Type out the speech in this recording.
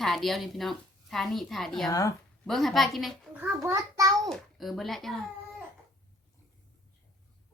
ถาเดียวนี่พี่น้องทานี่ถาเดียว เบิ้งให้ป้ากินเลย ข้าวเบิดเต้า เออเบิ้งแล้วจ้าหน่อย